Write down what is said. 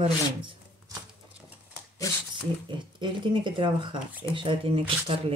Vergüenza. Él tiene que trabajar, ella tiene que estar.